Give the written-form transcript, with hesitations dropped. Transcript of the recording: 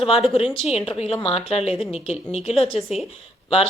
వాటి గురించి ఇంటర్వ్యూలో మాట్లాడలేదు నిఖిల్. నిఖిల్ వచ్చేసి.